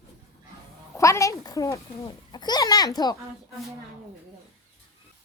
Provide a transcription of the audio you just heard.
ควันเล่นโครดโครดคือน้ำถก เอาใช้น้ำอยู่